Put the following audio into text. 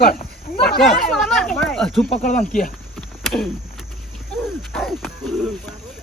પકડ. હજુ પકડવાનું કે.